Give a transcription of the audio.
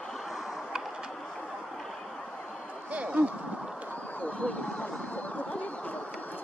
うん。